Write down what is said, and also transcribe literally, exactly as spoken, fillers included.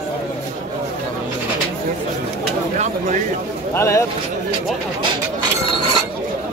تعالى يا ابني.